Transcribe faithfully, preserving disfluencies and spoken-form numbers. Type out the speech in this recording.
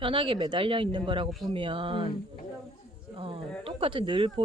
편하게 매달려 있는 거라고 보면 어, 똑같은 늘.